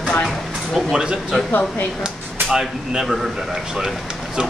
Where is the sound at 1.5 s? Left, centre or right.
Left.